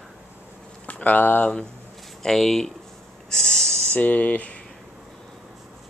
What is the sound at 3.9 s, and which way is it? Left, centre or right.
Speech, left.